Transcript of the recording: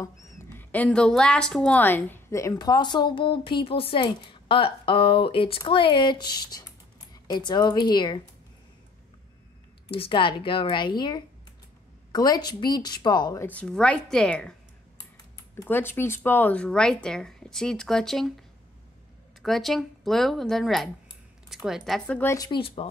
And the last one, the impossible people say, uh-oh, it's glitched. It's over here. Just got to go right here. Glitch beach ball. It's right there. The glitch beach ball is right there. See, it's glitching. It's glitching. Blue and then red. It's glitch. That's the glitch beach ball.